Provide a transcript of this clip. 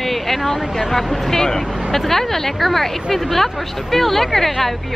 En Hanneke, maar goed, geef niet. Het ruikt wel lekker, maar ik vind de braadworst veel lekkerder ruiken.